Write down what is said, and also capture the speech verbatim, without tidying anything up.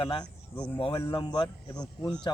ঠিকানা এবং মোবাইল নম্বর এবং কোন চা।